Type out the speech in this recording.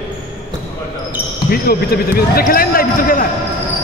भित्र भित्र भित्र भित्र खेला नि दाइ, भित्र खेला।